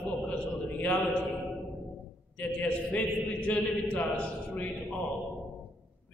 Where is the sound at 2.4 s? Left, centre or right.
Left.